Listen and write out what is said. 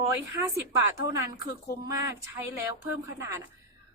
150 บาทเท่านั้นคือคุ้มมากใช้แล้วเพิ่มขนาด